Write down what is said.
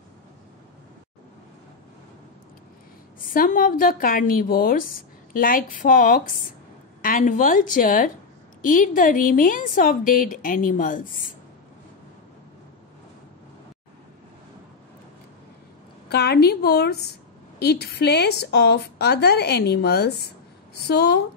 Some of the carnivores like fox and vulture eat the remains of dead animals. Carnivores eat flesh of other animals, so